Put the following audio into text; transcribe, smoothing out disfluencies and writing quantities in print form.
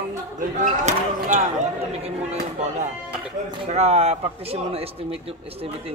Ganun mo lang, tapikin mo lang yung bola. Saka practice mo na estimate.